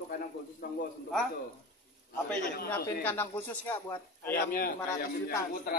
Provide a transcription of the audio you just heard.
Kandang khusus Bang Bos untuk itu. Apa ini? Nyiapin kandang khusus nggak buat ayam 500 juta?